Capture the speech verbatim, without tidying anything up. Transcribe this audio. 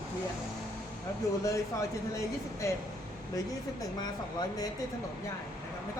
เทียน นะครับอยู่เลยซอยเทียนทะเล ยี่สิบเอ็ด หรือ ยี่สิบเอ็ด มา สองร้อย เมตรที่ถนนใหญ่นะครับไม่ต้อง